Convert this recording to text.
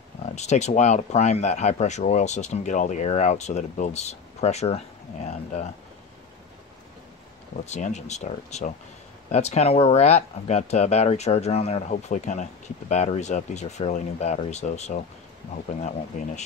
It just takes a while to prime that high pressure oil system, get all the air out so that it builds pressure and lets the engine start. So that's kind of where we're at. I've got a battery charger on there to hopefully kind of keep the batteries up. These are fairly new batteries though, so I'm hoping that won't be an issue.